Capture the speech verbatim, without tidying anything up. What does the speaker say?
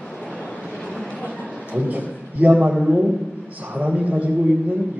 건축. 이야말로 사람이 가지고 있는.